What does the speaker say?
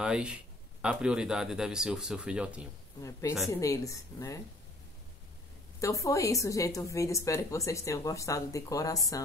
Mas a prioridade deve ser o seu filhotinho. É, pense neles, né? Então foi isso, gente, o vídeo. Espero que vocês tenham gostado de coração.